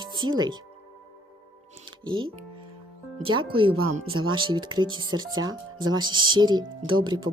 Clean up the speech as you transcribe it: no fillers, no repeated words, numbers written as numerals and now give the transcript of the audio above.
Цілей. І дякую вам за ваші відкриті серця, за ваші щирі добрі.